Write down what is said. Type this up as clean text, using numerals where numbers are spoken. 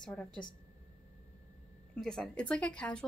Sort of just, like I said, it's like a casual.